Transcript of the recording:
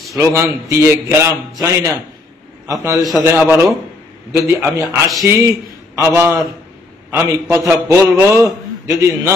Slogan দিয়ে গেলাম। জানি না আপনাদের সাথে আবারও যদি আমি আসি আবার আমি কথা বলবো, যদি না।